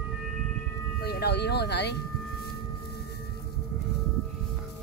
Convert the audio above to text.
Thôi đầu đi thôi, thả đi.